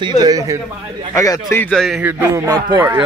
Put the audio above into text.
TJ in here. I got TJ in here doing my part,